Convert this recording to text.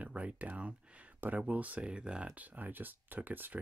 It right down. But I will say that I just took it straight.